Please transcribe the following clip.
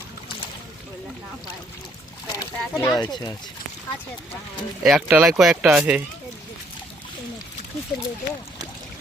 আচ্ছা আচ্ছা, একটা লাই কয়েকটা আছে। কিসের?